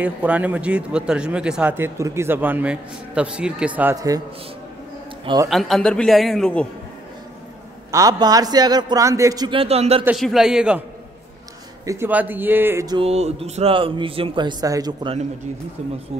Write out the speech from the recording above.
कुरान मजीद वो तर्जुमे के साथ है, तुर्की ज़बान में तफसीर के साथ है। और अंदर भी ले आइए इन लोगों। आप बाहर से अगर कुरान देख चुके हैं तो अंदर तशरीफ़ लाइएगा। इसके बाद ये जो दूसरा म्यूज़ियम का हिस्सा है जो कुरान मजीद ही से मंसूब।